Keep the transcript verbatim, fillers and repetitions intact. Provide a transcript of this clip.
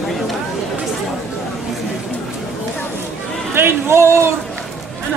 Geen woord.